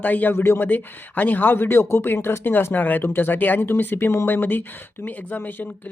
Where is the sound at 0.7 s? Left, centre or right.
Left.